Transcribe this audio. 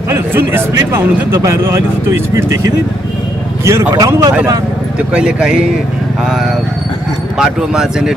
होइन, जुन स्पिडमा हुनुहुन्थ्यो नि तपाईँहरू, अहिले त त्यो स्पिड देखिँदैन, गियर घटाउनु भयो। त्यो कहिलेकाहीँ बाटोमा चाहिँ।